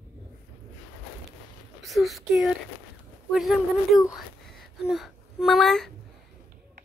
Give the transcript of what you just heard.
I'm so scared. What is I gonna do? Oh no. Mama.